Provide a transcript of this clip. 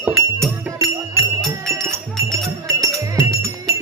ஒருவர் சொல்ல ஒருவர் கேட்டு.